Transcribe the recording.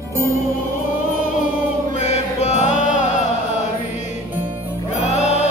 Ume bari.